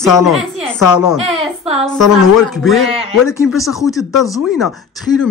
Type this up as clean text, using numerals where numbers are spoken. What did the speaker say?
صالون. الصالون. الصالون هو الكبير، ولكن باش اخوتي الدار زوينة، تخيلوا.